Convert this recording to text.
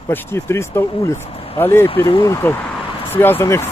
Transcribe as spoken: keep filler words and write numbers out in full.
Почти триста улиц, аллей, переулков, связанных.